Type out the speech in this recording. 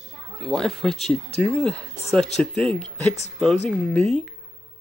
Why would you do that? Such a thing? Exposing me?